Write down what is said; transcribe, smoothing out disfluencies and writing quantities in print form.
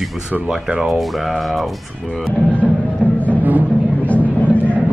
Was sort of like that old, what's the word?